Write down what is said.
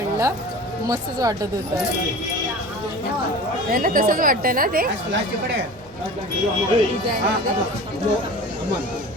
आवडलं, मस्तच वाटत होतं है ना? तसंच वाटतं ना ते डिझाईन मध्ये.